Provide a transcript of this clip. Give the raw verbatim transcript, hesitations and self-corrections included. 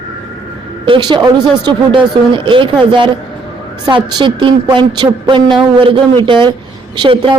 एकशे अडुसष्ट फूट असून एक हजार सातशे तीन पॉईंट छप्पन्न वर्गमीटर क्षेत्रा.